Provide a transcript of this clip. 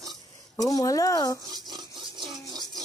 ঘুম হলো?